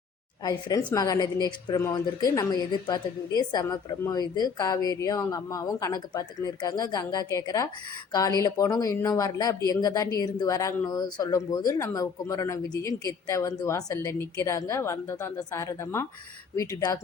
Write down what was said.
Hi friends, Mahanadi next promo வந்திருக்கு. நம்ம எதிர்பார்த்ததுடைய செம ப்ரோமோ இது. காவேரியும் அவங்க அம்மாவும் கணக்கு பார்த்துக்கின்னு இருக்காங்க. கங்கா கேட்குறா, காலையில் போனவங்க இன்னும் வரல, அப்படி எங்கே தாண்டி இருந்து வராங்கன்னு சொல்லும்போது நம்ம குமரனும் விஜயும் கெத்த வந்து வாசலில் நிற்கிறாங்க. வந்ததும் அந்த சாரதம்மா வீட்டு.